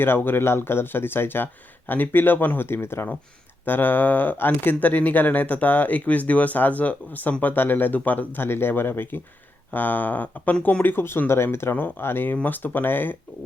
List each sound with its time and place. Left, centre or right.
0.0 s speech: left